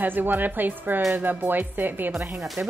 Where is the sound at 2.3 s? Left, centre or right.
Centre.